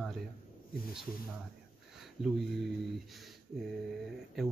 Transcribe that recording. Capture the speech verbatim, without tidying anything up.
Area, in nessun'area. Lui eh, è un